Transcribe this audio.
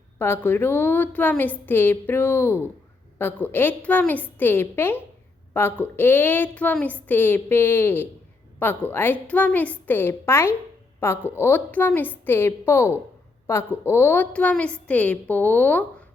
పకు రూత్వమిస్తే ప్రూ, పకు ఏత్వమిస్తే pay, పకు ఏత్వమిస్తే pay, పకు ఐత్వమిస్తే పై, పకు ఓత్వమిస్తే పో, పకు ఓత్వమిస్తే పో.